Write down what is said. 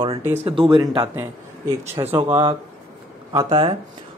Warranty. इसके दो variant आते हैं, एक 600 का आता है।